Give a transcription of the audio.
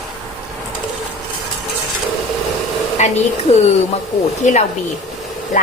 อันนี้คือมะกรูดที่เราบีบ